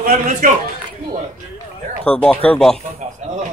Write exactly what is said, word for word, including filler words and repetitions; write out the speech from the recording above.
Let's go. Curveball, curveball.